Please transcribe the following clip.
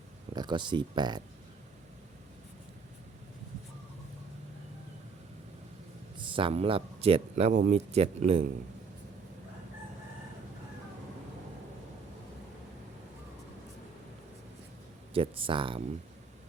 แล้วก็ 48 สำหรับ 7 นะผมมี 71 73